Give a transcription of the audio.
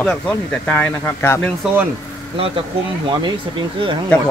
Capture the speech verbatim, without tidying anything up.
เลือกโซนที่จะจ่ายนะครับ ครับ หนึ่งโซนเราจะคุมหัวมิสปริงเกอร์ทั้งหมด